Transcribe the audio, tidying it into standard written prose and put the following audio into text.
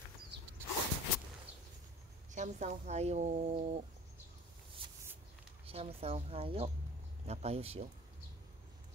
シャムさんおはよう。シャムさんおはよう。仲良しよ。